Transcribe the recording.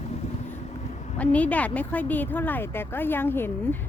วันนี้แดดไม่ค่อยดีเท่าไหร่ แต่ก็ยังเห็น